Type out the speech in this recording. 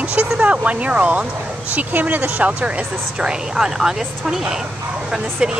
She's about 1 year old. She came into the shelter as a stray on August 28th from the city